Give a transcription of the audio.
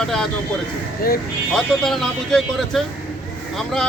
আয়োজন করেছে। হয়তো তারা না বুঝেই করেছে। আমরা।